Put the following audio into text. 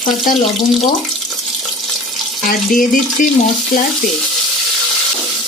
পাতা, লবঙ্গ, আর দিয়ে দিচ্ছি মশলার পেস্ট।